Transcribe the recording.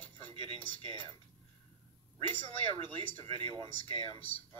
From getting scammed. Recently, I released a video on scams.